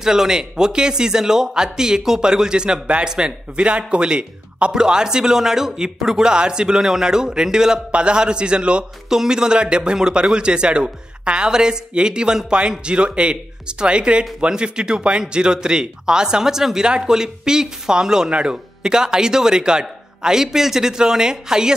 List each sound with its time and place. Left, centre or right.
0.0 s a man's voice: centre